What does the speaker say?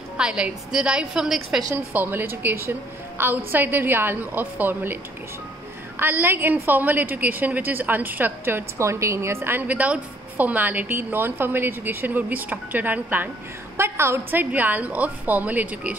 Highlights derived from the expression formal education outside the realm of formal education. Unlike informal education, which is unstructured, spontaneous, and without formality, non-formal education would be structured and planned, but outside realm of formal education.